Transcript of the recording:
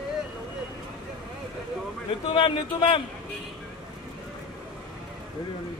Neetu ma'am, Neetu ma'am.